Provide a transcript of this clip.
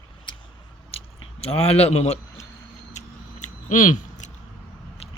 เลอะมือหมด